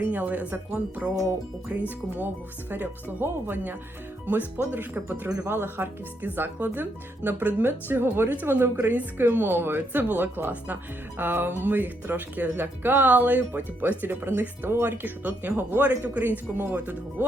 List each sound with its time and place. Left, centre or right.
0.0 s speech: right
16.0 s speech: right